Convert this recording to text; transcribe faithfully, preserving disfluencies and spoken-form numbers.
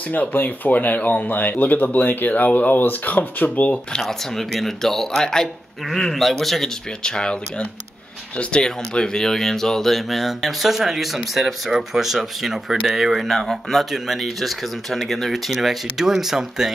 Up playing Fortnite all night. Look at the blanket. I was, I was comfortable. But now it's time to be an adult. I, I, mm, I wish I could just be a child again. Just stay at home, play video games all day, man. I'm still trying to do some sit-ups or push-ups, you know, per day right now. I'm not doing many just because I'm trying to get in the routine of actually doing something.